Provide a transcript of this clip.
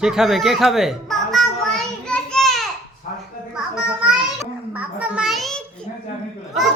কে খাবে, কে খাবে? বাবা।